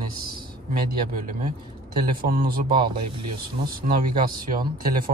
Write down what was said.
Medya bölümü. Telefonunuzu bağlayabiliyorsunuz. Navigasyon, telefon.